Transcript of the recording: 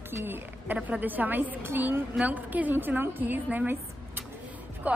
Que era pra deixar mais clean, não porque a gente não quis, né, mas ficou.